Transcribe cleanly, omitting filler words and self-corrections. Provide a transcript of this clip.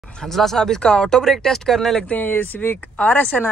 हंसला साहब इसका auto brake test करने लगते हैं। ये सिविक RS है ना।